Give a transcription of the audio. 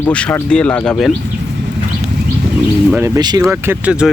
সার দিয়ে লাগাবেন, মানে বেশিরভাগ ক্ষেত্রে জৈব।